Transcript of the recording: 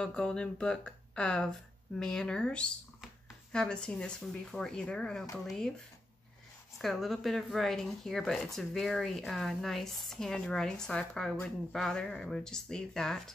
Golden Book of Manners. Haven't seen this one before either, I don't believe. It's got a little bit of writing here, but it's a very nice handwriting, so I probably wouldn't bother. I would just leave that.